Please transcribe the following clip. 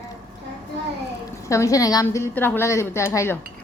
সমস্যা নেই, গাম দিলি তোরা লাগাই দেবো, তুই খাইলো।